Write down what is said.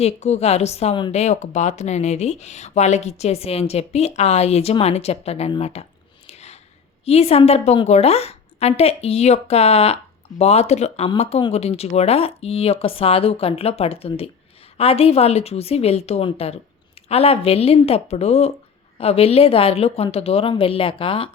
ఎక్కువగా అరుస్తూ ఉండే ఒక బాతును అనేది వాళ్ళకి ఇచ్చేసే అని చెప్పి ఆ యజమాని చెప్తాడనమాట. ఈ సందర్భం కూడా అంటే ఈ యొక్క బాతులు అమ్మకం గురించి కూడా ఈ యొక్క సాధువు కంట్లో పడుతుంది. అది వాళ్ళు చూసి వెళ్తూ ఉంటారు. అలా వెళ్ళినప్పుడు వెళ్ళే దారిలో కొంత దూరం వెళ్ళాక.